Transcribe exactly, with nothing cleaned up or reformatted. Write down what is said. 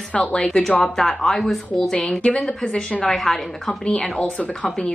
Felt like the job that I was holding, given the position that I had in the company and also the company